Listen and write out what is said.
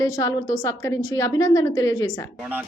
శాలువలతో సత్కరించి అభినందనలు తెలియజేశారు.